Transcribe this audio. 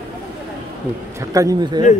작가님이세요? 예.